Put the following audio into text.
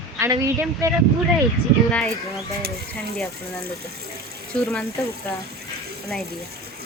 ಅಣ ವೀಡಿಯಂ ಪೆರ ಪೂರ ಇಜ್ಜಿ. ಪೂರ ಆಯ್ತು. ಮೊಬೈಲ್ ಚಂಡಿ ಆಪುಂಡು ನಂದದ್ದು. ಚೂರು ಮಂತ ಬುಕ್ಕ ಉಲಾಯ್ದಿಯ.